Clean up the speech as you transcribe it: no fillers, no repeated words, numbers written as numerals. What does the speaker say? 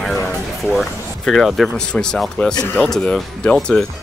Firearm before. Figured out the difference between Southwest and Delta though. Delta